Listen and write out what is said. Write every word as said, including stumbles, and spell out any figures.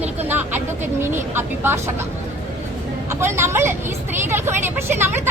നിൽക്കുന്ന advocate mini അഭിഭാഷക. അപ്പോൾ നമ്മൾ ഈ സ്ത്രീകൾക്ക് വേണ്ടി, പക്ഷെ നമ്മൾ.